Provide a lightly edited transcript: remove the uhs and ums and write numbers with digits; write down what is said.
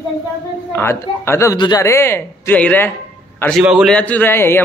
हाँ तो तू जा रे, तू यहीं रह। और शिवा को ले जा, तू रह यहीं।